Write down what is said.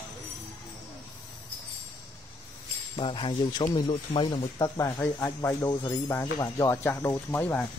បាទហាងយើងខ្ញុំមានលក់ថ្មីនិងមួយទឹកបាទហើយអាចវាយដូរសេរីបានទេបាទយកអាចាស់ដូរថ្មីបាទ។